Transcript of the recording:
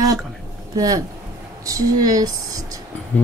But just...